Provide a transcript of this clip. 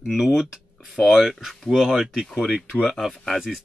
Notfall-Spurhaltekorrektur auf Assist.